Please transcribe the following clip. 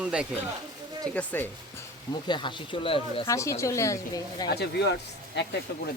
দেখেন, ঠিক আছে, মুখে হাসি চলে আসবে আজকের হাসি চলে কালেকশন দেখে। আসবে, রাইট। আচ্ছা ভিউয়ার্স, একটা একটা করে।